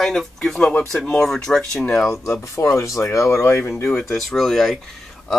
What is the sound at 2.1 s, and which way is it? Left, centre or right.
Speech, left.